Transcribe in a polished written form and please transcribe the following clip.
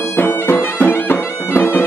(no speech)